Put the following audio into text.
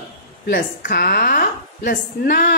Plus खा plus ना।